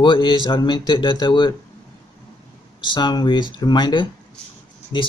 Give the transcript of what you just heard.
What is augmented data word sum with remainder? This